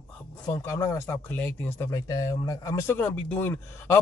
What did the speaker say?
Funko. I'm not gonna stop collecting and stuff like that. I'm still gonna be doing.